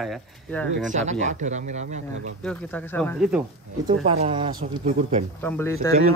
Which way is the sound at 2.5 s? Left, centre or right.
Centre.